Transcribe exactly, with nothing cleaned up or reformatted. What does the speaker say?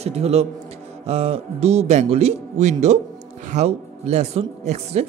সেটি হলো do Bengali, window, how, lesson, X ray.